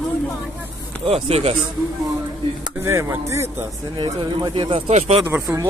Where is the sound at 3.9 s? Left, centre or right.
Right.